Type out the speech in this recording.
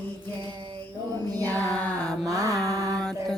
જય. ઉમિયા માત.